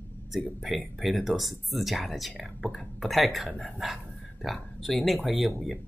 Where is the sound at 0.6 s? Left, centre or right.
Centre.